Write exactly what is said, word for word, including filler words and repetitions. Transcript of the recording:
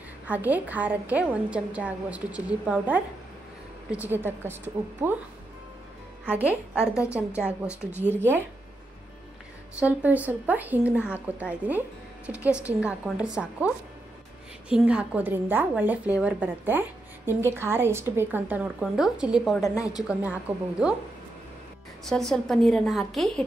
ಹಾಗೆ ಖಾರಕ್ಕೆ ಒಂದು ಚಮಚ ಆಗುವಷ್ಟು ಚಿಲ್ಲಿ ಪೌಡರ್, ರುಚಿಗೆ ತಕ್ಕಷ್ಟು ಉಪ್ಪು, ಹಾಗೆ ಅರ್ಧ ಚಮಚ ಆಗುವಷ್ಟು ಜೀರಿಗೆ, ಸ್ವಲ್ಪ ಸ್ವಲ್ಪ ಹಿಂಗನ್ನ ಹಾಕೋತಾ ಇದ್ದೀನಿ. ಚಿಟಿಕೆಯಷ್ಟು ಹಿಂಗೆ ಹಾಕ್ಕೊಂಡ್ರೆ ಸಾಕು. ಹಿಂಗೆ ಹಾಕೋದ್ರಿಂದ ಒಳ್ಳೆ ಫ್ಲೇವರ್ ಬರುತ್ತೆ. ನಿಮಗೆ ಖಾರ ಎಷ್ಟು ಬೇಕಂತ ನೋಡಿಕೊಂಡು ಚಿಲ್ಲಿ ಪೌಡರ್ನ ಹೆಚ್ಚು ಕಮ್ಮಿ ಹಾಕೋಬಹುದು. ಸ್ವಲ್ಪ ಸ್ವಲ್ಪ ನೀರನ್ನು ಹಾಕಿ.